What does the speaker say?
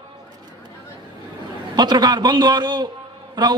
पत्रकार बन्धुहरू र।